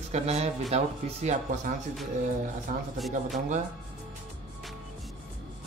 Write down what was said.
करना है without PC, आपको आसान सा तरीका बताऊंगा।